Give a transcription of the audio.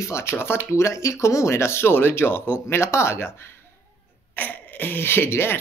Faccio la fattura, il comune da solo il gioco me la paga. È diverso.